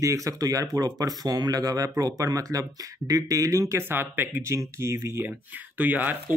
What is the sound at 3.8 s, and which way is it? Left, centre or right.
Speech, right.